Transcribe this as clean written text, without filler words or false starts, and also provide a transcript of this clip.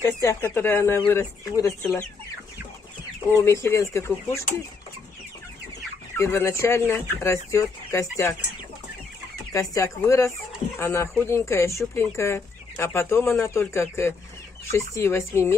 Костяк, который она вырастила у мехеленской кукушки, первоначально растет костяк. Костяк вырос, она худенькая, щупленькая, а потом она только к 6-8